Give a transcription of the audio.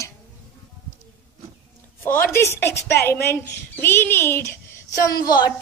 For this experiment, we need some water.